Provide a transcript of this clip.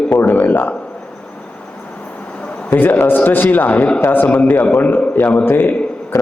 पौर्णिमेला. हे जे अष्टशील आहेत त्यासंबंधी आपण यामध्ये.